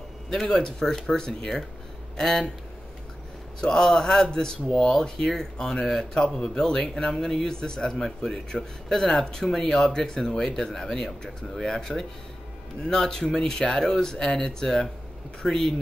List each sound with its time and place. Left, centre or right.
0.3 s speech: centre
3.6 s speech: centre